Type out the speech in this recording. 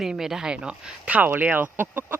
นี่ไม่ได้เนาะเฒ่าแล้ว